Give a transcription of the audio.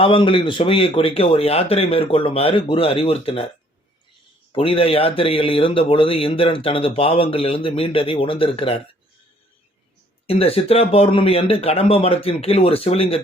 பாவங்களின் சுமையை குறைக்க ஒரு யாத்திரை மேற்கொள்ளுமாறு குரு அறிவுறுத்தினார். புனித யாத்திரையில் இருந்த பொழுது இந்திரன் தனது பாவங்களிலிருந்து மீண்டதை உணர்ந்திருக்கிறார். இந்த சித்ரா பௌர்ணமி அன்று கடம்ப மரத்தின் கீழ் ஒரு சிவலிங்கத்தை